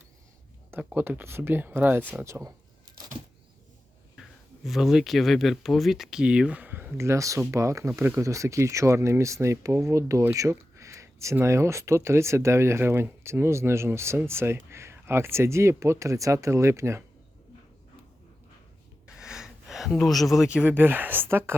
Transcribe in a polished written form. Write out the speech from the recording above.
Так, котик тут собі грається на цьому. Великий вибір повідків для собак. Наприклад, ось такий чорний міцний поводочок. Ціна його 139 гривень. Ціну знижено Сенсей. Акція діє по 30 липня. Дуже великий вибір стаканів.